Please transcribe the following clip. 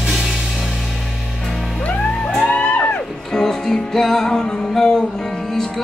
Because deep down I know that he's.